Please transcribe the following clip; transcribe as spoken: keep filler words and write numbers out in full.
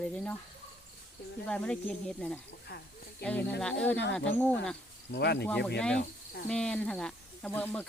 เลยเด้เนาะ ที่ว่าไม่ได้เก็บเห็ดนั่นน่ะ ค่ะ เออนั่นล่ะเออนั่นล่ะทั้งงูน่ะ เมื่อวานนี่เก็บเห็ดแล้ว แม่นหั่นล่ะแล้วเมื่อเมื่อ